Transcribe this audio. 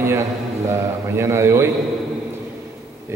La mañana de hoy.